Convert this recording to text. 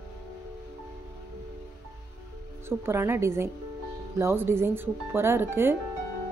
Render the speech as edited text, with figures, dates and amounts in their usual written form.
சூப்பரான design, blouse design சூப்பராக இருக்குது.